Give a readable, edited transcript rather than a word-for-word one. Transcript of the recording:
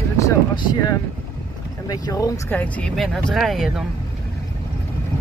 Zo, als je een beetje rondkijkt en je bent aan het rijden, dan